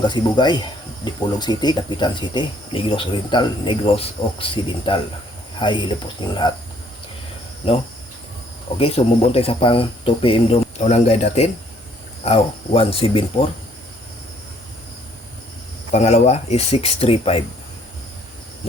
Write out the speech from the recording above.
Sibugay, Dipolog City, Dapitan City, Negros Oriental, Negros Occidental. Hi, hello po sa inyong lahat. No? Okay, so move on tayo sa pang 2 PM draw. Unang guide natin, 174. Pangalawa is 635.